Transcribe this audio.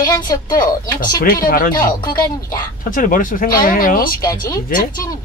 제한속도 자, 브레이크 60km 발언지. 구간입니다. 천천히 머릿속 생각을 다음 해요. 안내시까지 이제 직진입니다.